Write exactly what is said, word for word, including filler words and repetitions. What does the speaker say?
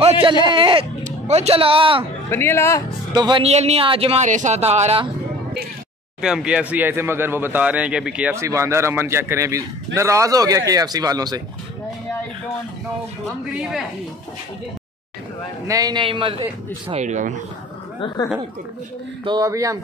ओ चले ओ चला बनियला। तो बनियल नहीं आज हमारे साथ आ रहा। हम के एफ सी आए थे मगर वो बता रहे हैं कि अभी के एफ सी बंद है और अमन चेक करें अभी नाराज हो गया के एफ सी वालों से। हम गरीब हैं। नहीं नहीं मत इस साइड का। तो अभी हम।